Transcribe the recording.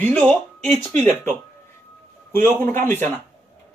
Below HP laptop কইও কোনো কাম হইছে না।